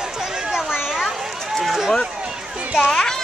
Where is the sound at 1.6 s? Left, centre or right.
Centre.